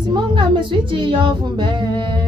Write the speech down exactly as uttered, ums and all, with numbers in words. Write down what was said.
Simonga me switch off mbe.